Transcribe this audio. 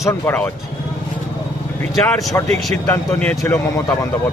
করা হচ্ছে। বিচার সঠিক সিদ্ধান্ত নিয়েছিল মমতা বন্দ্যোপাধ্যায়।